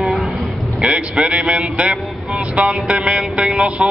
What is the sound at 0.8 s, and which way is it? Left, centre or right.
Speech, centre.